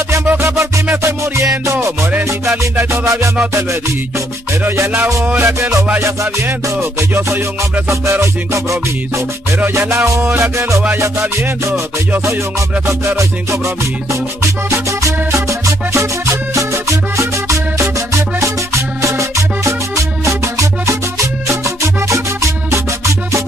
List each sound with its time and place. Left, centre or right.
0.6 s music: right
5.2 s music: right
5.6 s music: right
6.4 s music: right
7.9 s music: right
9.8 s music: right
13.0 s music: right
14.9 s music: right
15.9 s music: right
16.5 s music: right